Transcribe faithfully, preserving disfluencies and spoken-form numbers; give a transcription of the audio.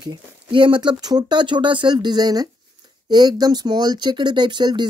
ये मतलब छोटा छोटा सेल्फ डिजाइन है, एकदम small checked type self design.